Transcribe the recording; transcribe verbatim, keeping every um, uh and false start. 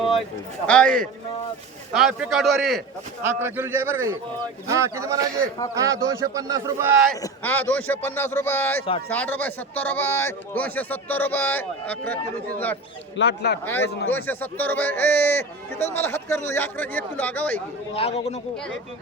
हा ये. हा पिकाडोरी अकरा किलो आहे बरं का ही. हा किती म्हणायचे? हा दोनशे पन्नास रुपये. हा दोनशे पन्नास रुपये, साठ रुपये, सत्तर रुपये, दोनशे सत्तर रुपये. अकरा किलोची लाट. लाट लाट. हा, दोनशे सत्तर रुपये. ए तिथंच मला हात करतो. अकरा एक किलो आगाव आहे की. नको.